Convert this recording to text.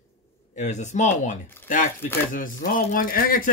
It was a small one. That's because it was a small one, and it's